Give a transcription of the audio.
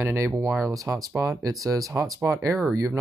Enable wireless hotspot. It says hotspot error. You have